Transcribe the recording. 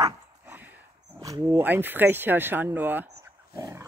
Oh, ein frecher Schandor.